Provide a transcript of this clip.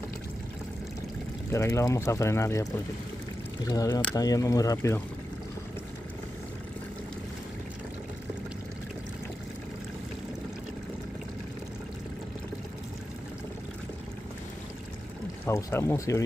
Pero ahí la vamos a frenar ya porque esa sardina está yendo muy rápido. Pausamos y ahorita.